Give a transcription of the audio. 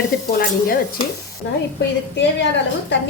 எடுத்துகிட்டு போகலாம் நீங்கள் வச்சு. நான் இப்போ இதுக்கு தேவையான அளவு தண்ணி.